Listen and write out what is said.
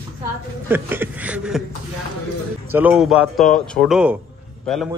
चलो वो बात तो छोड़ो, पहले मुझे।